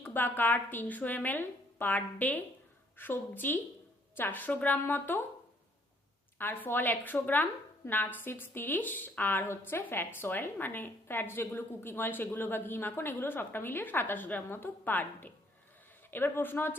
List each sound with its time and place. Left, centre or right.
0.1 s a woman's voice: left
6.4 s a woman's voice: left